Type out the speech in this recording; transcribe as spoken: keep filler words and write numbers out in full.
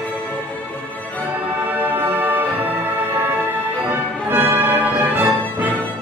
(no speech)